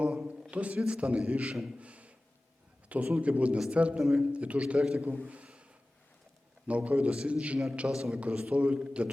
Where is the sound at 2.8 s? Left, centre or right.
Right.